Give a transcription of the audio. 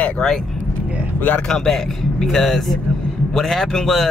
Back, right? Yeah. We got to come back because what happened was.